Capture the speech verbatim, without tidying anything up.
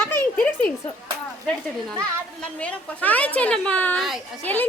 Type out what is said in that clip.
ಅಕ್ಕ, ಹಿಂಗೆ ತಿರುಗಿಸಿ, ಹಿಂಗೆ ಸೊ ತಡಿ ತಡಿ ನಾನು. ಹಾಯ್ ಚೆನ್ನಮ್ಮ, ಎಲ್ಲಿಂದ?